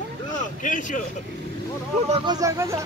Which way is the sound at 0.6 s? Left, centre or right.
Left.